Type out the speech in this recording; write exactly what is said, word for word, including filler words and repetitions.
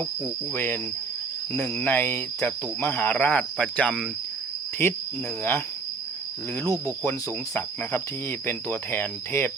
กุเวน หนึ่งในจตุมหาราชประจำ ทิศเหนือ หรือรูปบุคคลสูงศักดิ์นะครับที่เป็นตัวแทนเทพ